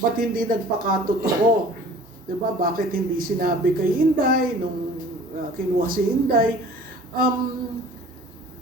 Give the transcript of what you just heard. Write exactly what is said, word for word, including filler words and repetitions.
Ba't hindi nagpakatotoo? 'Di ba? Bakit hindi sinabi kay Inday nung uh, kinuha si Inday? Um,